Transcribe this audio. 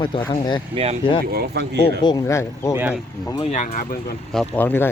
ไปจอดทางไหน แม่นผมสิออกมาฟังพี่ โค้งโค้งนี่ได้โค้ง แม่น ได้ ผมต้องยางหาเบิ่งก่อน ครับออกนี่ได้